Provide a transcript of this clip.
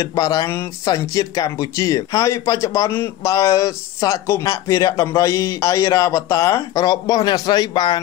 បារាំងសញ្ជាតិកម្ពុជា។ ហើយបច្ចុប្បន្នបើសហគមន៍អភិរក្សដំរីអៃរ៉ាវតារបស់អ្នកស្រីបាន